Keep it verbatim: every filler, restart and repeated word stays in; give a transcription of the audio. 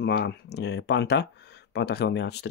Ma Panta. Panta chyba miała.